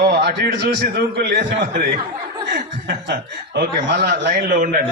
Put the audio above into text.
అటు ఇటు చూసి దూకులు లేదు మరి. ఓకే, మళ్ళా లైన్లో ఉండండి.